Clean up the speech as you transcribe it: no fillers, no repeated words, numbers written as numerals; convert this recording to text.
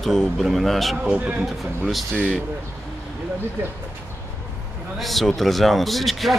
Обременяваше по-опитните футболисти, се отразява на всички.